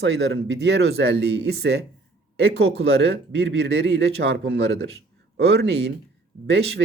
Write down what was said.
Sayıların bir diğer özelliği ise ekokları birbirleriyle çarpımlarıdır. Örneğin 5 ve